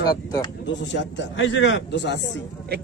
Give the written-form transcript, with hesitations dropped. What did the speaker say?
276, 280।